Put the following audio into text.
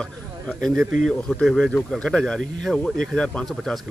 NJP होते हुए जो कलकत्ता जा रही है वो 1550।